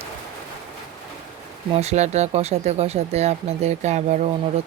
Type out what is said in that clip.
মশলাটা কষাতে কষাতে আপনাদেরকে আবারও অনুরোধ।